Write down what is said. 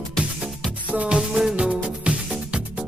Сон минув.